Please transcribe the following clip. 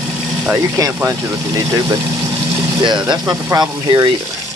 You can plunge it if you need to, but yeah, that's not the problem here either.